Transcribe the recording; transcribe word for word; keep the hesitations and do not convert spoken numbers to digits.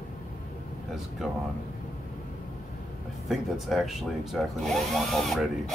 has gone. I think that's actually exactly what I want already.